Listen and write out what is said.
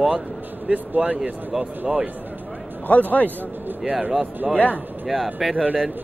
What? This one is Rolls Royce. Rolls Royce. Yeah, Rolls Royce. Yeah. Yeah, better than.